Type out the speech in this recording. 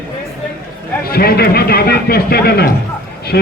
6 দফা দাবির প্রস্তাবনা।